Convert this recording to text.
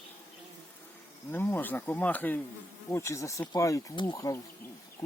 Не можна, комахи очі засипають, вуха.